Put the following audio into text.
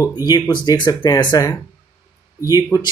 ये कुछ देख सकते हैं ऐसा है, ये कुछ।